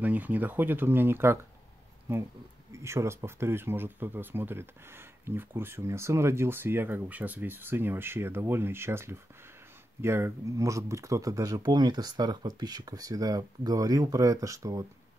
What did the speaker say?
До них не доходит у меня никак. Ну, еще раз повторюсь, может, кто-то смотрит и не в курсе, у меня сын родился, и я как бы сейчас весь в сыне, вообще я довольный, счастлив. Я, может быть, кто-то даже помнит из старых подписчиков, всегда говорил про это, что вот.